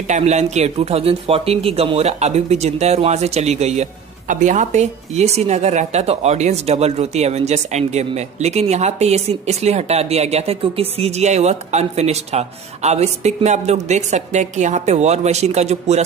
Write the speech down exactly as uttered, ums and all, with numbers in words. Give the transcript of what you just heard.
Timeline की है, दो हज़ार चौदह की गमोरा अभी भी जिंदा है और वहां से चली गई है। अब यहाँ पे ये सीन अगर रहता तो ऑडियंस डबल रोती Avengers end game में, लेकिन यहाँ पे ये सीन इसलिए हटा दिया गया था क्योंकि CGI work unfinished था। अब इस पिक में आप लोग देख सकते हैं कि यहाँ पे वॉर मशीन का जो पूरा।